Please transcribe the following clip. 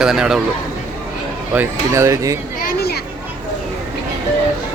തന്നെ അവിടെ ഉള്ളൂ. അപ്പോൾ പിന്നെ അത് കഴിഞ്ഞ്.